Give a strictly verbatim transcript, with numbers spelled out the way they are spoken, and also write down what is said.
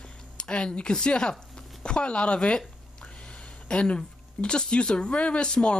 And you can see I have quite a lot of it. And you just use a very, very small.